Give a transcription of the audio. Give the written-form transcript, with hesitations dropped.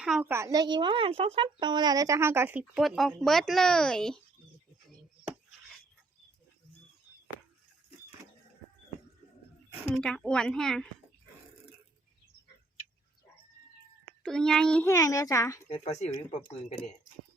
เฮาก็เหลืออีกประมาณสองสามโตแล้วเด้อจ้ะ เฮาก็สิปลดออกเบิดเลย นี่จ้ะ อ้วนแฮง ตัวใหญ่แฮงเด้อจ้ะ เป็นปลาซิวหรือปลาปึงกันเนี่ย